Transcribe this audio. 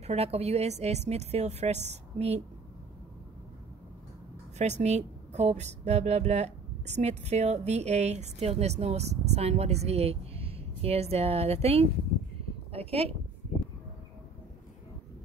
Product of USA, Smithfield Fresh Meat Corps, blah blah blah, Smithfield VA, still there's no sign what is VA. Here's the thing. Okay.